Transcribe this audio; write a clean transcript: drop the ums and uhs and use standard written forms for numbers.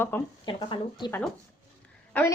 ক'ম কেনেকুৱা পালোঁ, কি পালোঁ। আৰু।